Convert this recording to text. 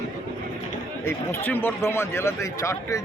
এই পশ্চিম বর্ধমান জেলাতে এই চারটে।